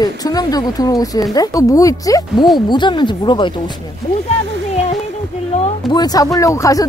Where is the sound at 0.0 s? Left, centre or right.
Centre.